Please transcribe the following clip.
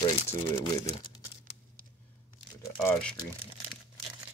Straight to it with the artistry.